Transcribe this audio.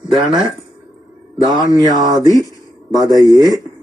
தன தான்யாதி பதையே.